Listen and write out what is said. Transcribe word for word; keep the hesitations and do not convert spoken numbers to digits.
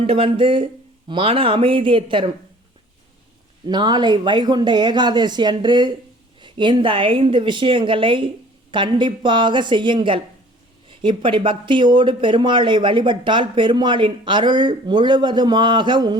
கொண்டு வந்து மன அமைதியை தரும். நாளை வைகுண்ட ஏகாதசி அன்று இந்த ஐந்து விஷயங்களை கண்டிப்பாக செய்யுங்கள். இப்படி பக்தியோடு பெருமாளை வழிபட்டால் பெருமாளின் அருள் முழுவதுமாக.